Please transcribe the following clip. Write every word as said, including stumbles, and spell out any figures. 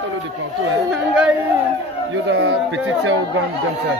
De partout, hein. Yo za petite sœur ou grande grande sœur?